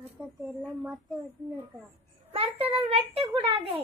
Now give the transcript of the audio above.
மரத்தை தெரியல, மரத்தை வெட்டுன்னு இருக்கா. மரத்தை தான் வெட்டக்கூடாது.